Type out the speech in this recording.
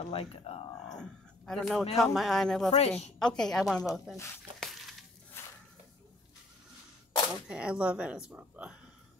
Like I don't know. It caught my eye and I love fresh. Okay, I want both then. Okay, I love Esmeralda.